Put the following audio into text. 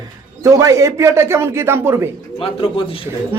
তো ভাই, এই পেয়ারটা কেমন কি দাম পড়বে? মাত্র 2500 টাকা।